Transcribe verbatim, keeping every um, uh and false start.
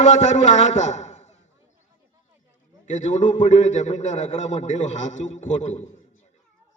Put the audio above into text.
તારું આયા હતા કે જૂનું પડ્યું એ જમીનના રગડામાં દેવ હાચું ખોટું.